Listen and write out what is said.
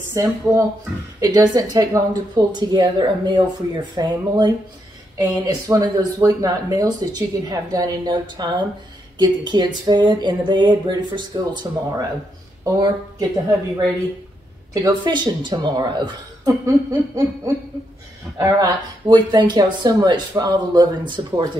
Simple. It doesn't take long to pull together a meal for your family. And it's one of those weeknight meals that you can have done in no time. Get the kids fed, in the bed, ready for school tomorrow. Or get the hubby ready to go fishing tomorrow. All right. We thank y'all so much for all the love and support.